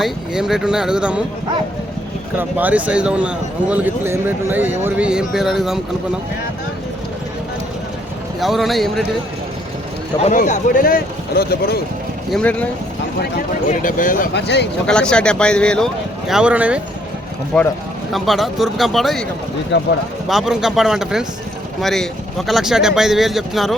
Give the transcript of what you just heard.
ఏం రేటు ఉన్నాయి అడుగుదాము. ఇక్కడ భారీ సైజులో ఉన్న ఒంగోలు గిత్తలు ఏం రేటు ఉన్నాయి, ఎవరివి, ఏం పేరు అడుగుదాము, కనుక్కుందాం. ఎవరున్నాయి, ఏం రేటు ఇవి? హలో, చెప్పరు. ఏం రేటు ఉన్నాయి? 1,75. 1,75,000. ఎవరు ఉన్నవి? కంపాడ. కంపాడ, తూర్పు కంపాడ, ఈ కంపాడ? ఈ కంపాడ. బాపురం కంపాడ అంట ఫ్రెండ్స్. మరి 1,75,000 చెప్తున్నారు.